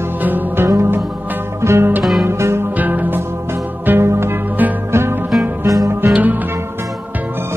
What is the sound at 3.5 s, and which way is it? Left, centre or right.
Music, right.